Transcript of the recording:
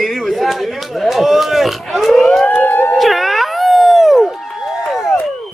Ciao!